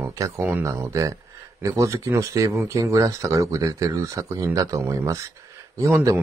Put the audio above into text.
脚本なので、猫好きのスティーブン・キングらしさがよく出てる作品だと思います。日本でも。